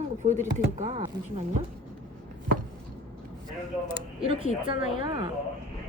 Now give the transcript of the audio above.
거 보여드릴 테니까 잠시만요. 이렇게 있잖아요.